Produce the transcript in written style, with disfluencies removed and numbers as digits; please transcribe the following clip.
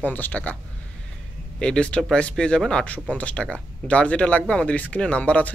টাকা। এই ড্রেসটার প্রাইস পেয়ে যাবেন 850 টাকা। যার যেটা লাগবে আমাদের স্ক্রিনে নাম্বার আছে।